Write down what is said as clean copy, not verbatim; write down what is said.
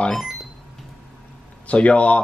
So y'all.